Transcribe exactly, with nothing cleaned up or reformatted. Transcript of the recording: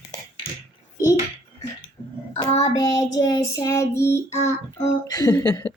İ A, B, C, S, D, A, O, I.